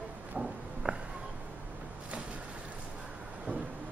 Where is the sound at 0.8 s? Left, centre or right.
Right.